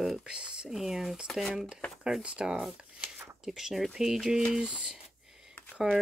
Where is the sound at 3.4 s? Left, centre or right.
Centre.